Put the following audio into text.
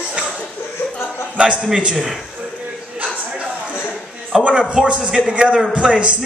Nice to meet you. I wonder if horses get together and play.